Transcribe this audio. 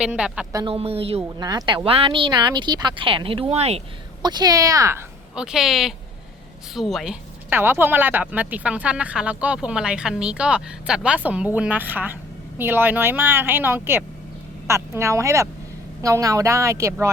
เป็นแบบอัตโนมืออยู่นะ แต่ว่านี่นะมีที่พักแขนให้ด้วย โอเคอ่ะ โอเค สวย แต่ว่าพวงมาลัยแบบ multifunction นะคะ แล้วก็พวงมาลัยคันนี้ก็จัดว่าสมบูรณ์นะคะ มีรอยน้อยมากให้น้องเก็บ ปัดเงาให้แบบ เงาเงาๆได้ เก็บรอย